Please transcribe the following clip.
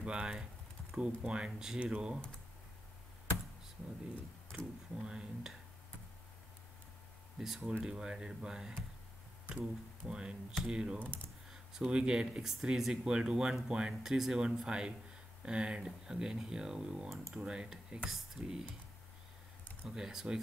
By 2.0, sorry, 2 point, this whole divided by 2.0. So we get x3 is equal to 1.375, and again here we want to write x3. Okay, so.